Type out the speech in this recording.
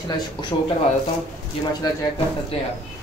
Show करवा देता हूँ, ये माशाल्लाह चेक कर सकते हैं आप।